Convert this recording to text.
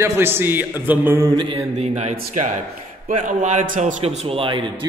Definitely see the moon in the night sky. But a lot of telescopes will allow you to do